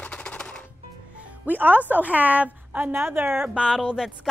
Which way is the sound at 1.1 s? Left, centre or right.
Right.